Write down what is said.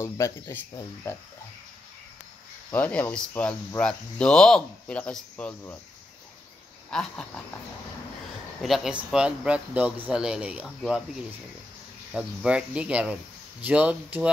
Brat ito, spoiled brat. Oh, di mag spoiled brat dog. Pinaka spoiled brat. Pinaka spoiled brat dog sa lele. Ah, grabe gini siya. Nag-birthday karon. June 12.